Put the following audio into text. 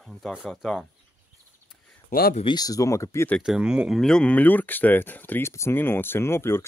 Un tā kā tā. Labi, viss, es domāju, ka pietiek te mļurkstēt. 13 minūtes ir nopļurkstēts.